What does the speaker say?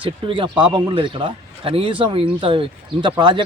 చెట్టు విగిన పాపం కూడా లేదు ఇక్కడ. కనీసం ఇంత ప్రాజెక్ట్.